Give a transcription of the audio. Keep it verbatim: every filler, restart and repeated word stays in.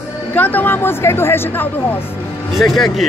Canta uma música aí do Reginaldo Rossi. Você quer que?